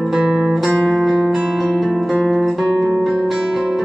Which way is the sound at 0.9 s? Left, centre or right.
Centre.